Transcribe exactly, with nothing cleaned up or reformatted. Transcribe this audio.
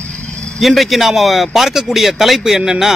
இன்றைக்கு நாம பார்க்கக்கூடிய தலைப்பு என்னன்னா,